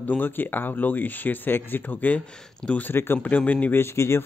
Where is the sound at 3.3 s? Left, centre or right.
Left.